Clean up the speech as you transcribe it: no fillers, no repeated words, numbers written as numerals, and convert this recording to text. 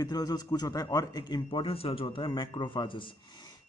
Epithelial cells कुछ होता है और एक इंपॉर्टेंट सेल्स होता है मैक्रोफाजेस।